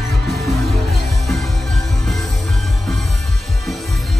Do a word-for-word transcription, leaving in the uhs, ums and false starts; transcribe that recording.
(no speech)